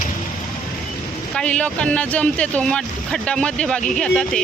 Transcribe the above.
काही लोकांना जमते तो खड्डा मध्यभागी घेतात ते.